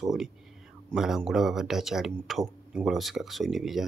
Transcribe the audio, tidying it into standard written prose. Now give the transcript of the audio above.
Omulala ng'olaba abadde akyali muto naye ng'olaba osika kasooli n'ebijanjaalo.